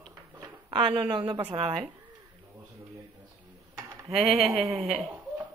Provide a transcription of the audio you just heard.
Ah, no, no, no pasa nada, ¿eh?